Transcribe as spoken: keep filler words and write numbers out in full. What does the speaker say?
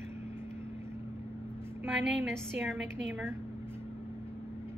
My name is Sierra McNemar.